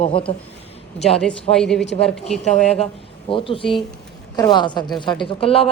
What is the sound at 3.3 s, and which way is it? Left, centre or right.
Speech, centre.